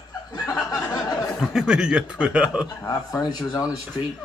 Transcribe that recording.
You get put out. Our furniture was on the street.